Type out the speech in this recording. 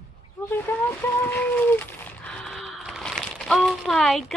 Oh my god, guys! Oh my